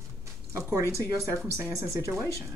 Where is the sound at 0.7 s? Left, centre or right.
Right.